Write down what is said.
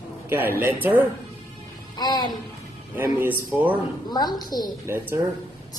Okay, letter? M. M is for? Monkey. Letter?